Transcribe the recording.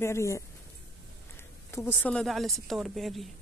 ريال. طوب الصلاة ده على 46 ريال.